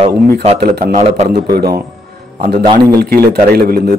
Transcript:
உம்மி காற்றுல தன்னால் பறந்து போயிடும். அந்த தானியங்கள் கீழே தரையில் விழுந்து